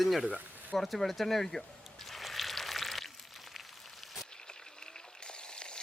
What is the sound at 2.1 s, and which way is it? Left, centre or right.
Pour, centre.